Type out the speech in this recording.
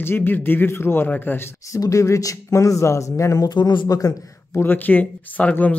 Bir devir turu var arkadaşlar. Siz bu devre çıkmanız lazım. Yani motorunuz, bakın buradaki sargılarımız.